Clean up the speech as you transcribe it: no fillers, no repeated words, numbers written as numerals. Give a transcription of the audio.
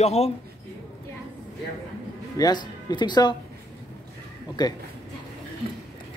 Your home? Yes. Yes, you think so? Okay.